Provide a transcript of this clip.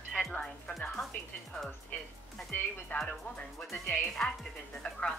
Headline from the Huffington Post is, "A day without a woman was a day of activism across